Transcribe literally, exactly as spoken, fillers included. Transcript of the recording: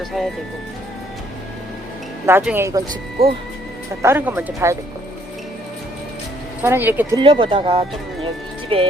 사야 되고 나중에 이건 집고 다른 거 먼저 봐야 될 것 같아요. 저는 이렇게 들려보다가 좀 여기 이 집에.